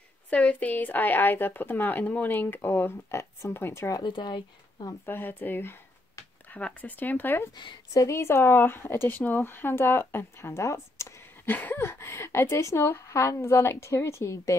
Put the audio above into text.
So with these, I either put them out in the morning or at some point throughout the day for her to have access to and play with. So these are additional handouts, additional hands-on activity.